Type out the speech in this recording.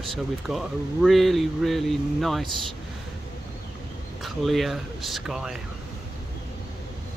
So we've got a really, really nice clear sky.